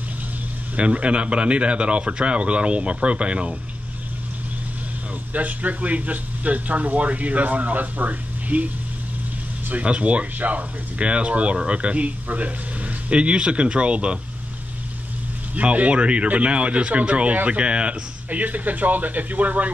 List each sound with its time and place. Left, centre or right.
0.7 s speech: right
5.3 s speech: right
9.8 s speech: right
15.5 s speech: right
18.3 s speech: right